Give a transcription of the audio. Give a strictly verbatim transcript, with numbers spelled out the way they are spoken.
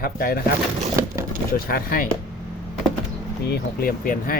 ทับใจนะครับ มีตัวชาร์จให้ มีหกเหลี่ยมเปลี่ยนให้